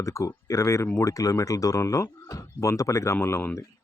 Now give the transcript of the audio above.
23 కిలోమీటర్ల దూరంలో బొంతపల్లి గ్రామంలో ఉంది.